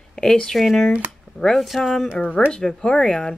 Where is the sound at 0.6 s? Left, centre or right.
Centre.